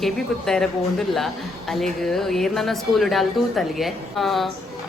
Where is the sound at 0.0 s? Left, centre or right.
Centre.